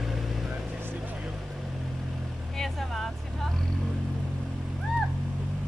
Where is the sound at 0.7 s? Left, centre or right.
Right.